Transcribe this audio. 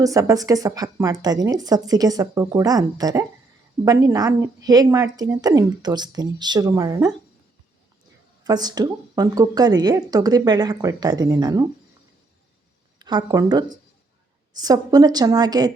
ಸಬ್ಬಸಿಗೆ ಸೊಪ್ಪು ಹಾಕಿ ಮಾಡ್ತಾಯಿದ್ದೀನಿ. ಸಬ್ಸಿಗೆ ಸೊಪ್ಪು ಕೂಡ ಅಂತಾರೆ. ಬನ್ನಿ, ನಾನು ಹೇಗೆ ಮಾಡ್ತೀನಿ ಅಂತ ನಿಮ್ಗೆ ತೋರಿಸ್ತೀನಿ. ಶುರು ಮಾಡೋಣ. ಫಸ್ಟು ಒಂದು ಕುಕ್ಕರಿಗೆ ತೊಗರಿಬೇಳೆ ಹಾಕ್ಕೊಳ್ತಾ ಇದ್ದೀನಿ ನಾನು. ಹಾಕ್ಕೊಂಡು ಸೊಪ್ಪನ್ನ ಚೆನ್ನಾಗೇ.